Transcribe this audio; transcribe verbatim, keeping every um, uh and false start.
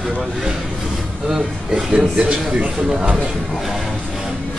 Evet. Eklenince çıktı üstüne abi şimdi.